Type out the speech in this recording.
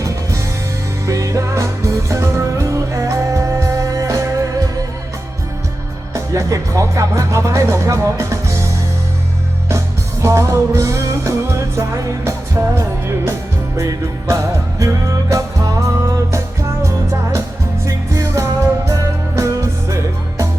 ไม่นานก็จะรู้เอง อย่าเก็บของกลับฮะ เอามาให้ผมครับผม พอรู้หัวใจของเธออยู่ ไม่ต้องเปิดดูก็พอจะเข้าใจ สิ่งที่เรานั้นรู้สึก